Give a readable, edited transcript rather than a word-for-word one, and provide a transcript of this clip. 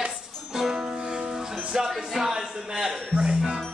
It's not the size that matters. Right.